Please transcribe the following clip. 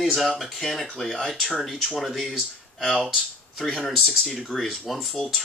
These out mechanically, I turned each one of these out 360 degrees, one full